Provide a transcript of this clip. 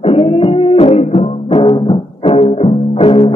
(no speech)